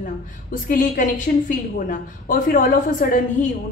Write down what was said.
उसके लिए connection feel होना और फिर all of a sudden he.